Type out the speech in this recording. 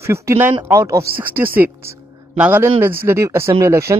59 out of 60 seats Nagaland Legislative Assembly election.